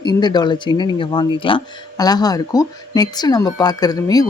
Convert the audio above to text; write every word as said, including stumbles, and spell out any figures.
இந்த டாலர் செயினை நீங்கள் வாங்கிக்கலாம், அழகாக இருக்கும். நெக்ஸ்ட்டு நம்ம பார்க்குறதுமே.